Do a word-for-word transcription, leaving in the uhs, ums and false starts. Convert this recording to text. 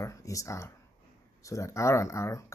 Is R, so that R and R.